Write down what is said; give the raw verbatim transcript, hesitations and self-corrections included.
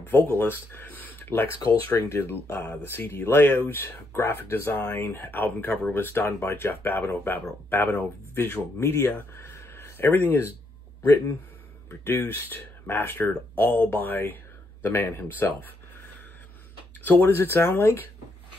Vocalist Lex Coulstring did uh, the C D layout, graphic design, album cover was done by Jeff Babineau, Babineau, Babineau Visual Media. Everything is written, produced, mastered, all by the man himself. So what does it sound like?